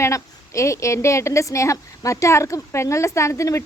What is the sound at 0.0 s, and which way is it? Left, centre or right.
A woman's voice, left.